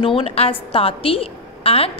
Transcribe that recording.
Known as Tati and